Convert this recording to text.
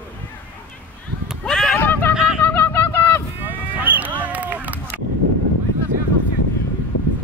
Komm, komm, komm, komm, komm, komm, komm!